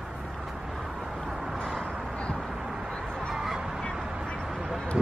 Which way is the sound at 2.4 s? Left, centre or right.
Centre.